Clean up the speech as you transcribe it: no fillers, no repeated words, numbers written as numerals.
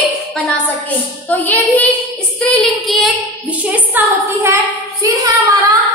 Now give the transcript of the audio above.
बना सके। तो ये भी स्त्रीलिंग की एक विशेषता होती है। फिर है हमारा।